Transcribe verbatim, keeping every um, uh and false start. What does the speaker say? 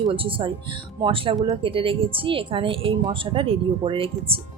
বলছি সরি, মশলাগুলো কেটে রেখেছি। এখানে এই মশলাটা রেডিও করে রেখেছি।